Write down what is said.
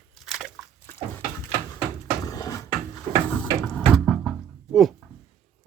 Oh.